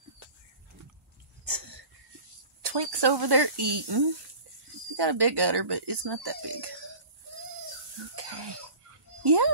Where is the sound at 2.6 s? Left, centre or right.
Right.